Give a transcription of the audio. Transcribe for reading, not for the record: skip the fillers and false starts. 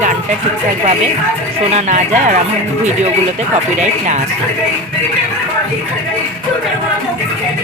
গানটা ঠিকঠাকভাবে শোনা না যায় আর আমার ভিডিওগুলোতে কপিরাইট না আসে।